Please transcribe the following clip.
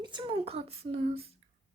Biçim avukatsınız?